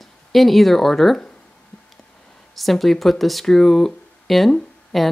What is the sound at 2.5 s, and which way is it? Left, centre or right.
Speech, centre.